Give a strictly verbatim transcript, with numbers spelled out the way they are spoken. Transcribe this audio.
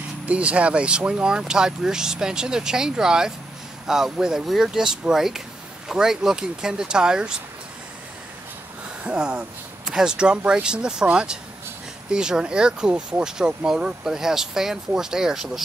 These have a swing arm type rear suspension. They're chain drive uh, with a rear disc brake. Great looking Kenda tires. Uh, has drum brakes in the front. These are an air-cooled four-stroke motor, but it has fan-forced air, so the